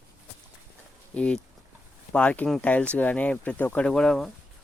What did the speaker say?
ఈ parking tiles కానీ ప్రతి ఒక్కటి కూడా.